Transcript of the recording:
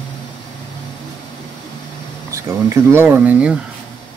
Let's go into the lower menu.